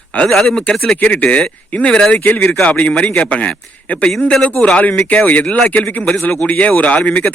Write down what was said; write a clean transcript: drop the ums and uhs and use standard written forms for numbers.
அதாவது அது கடைசியில கேட்டுட்டு இன்னும் வேற ஏதாவது கேள்வி இருக்கா அப்படிங்கிற மாதிரியும் கேட்பாங்க. இப்ப இந்த அளவுக்கு ஒரு ஆளுமை மிக்க, எல்லா கேள்விக்கும் பதில் சொல்லக்கூடிய ஒரு ஆளுமை மிக்க.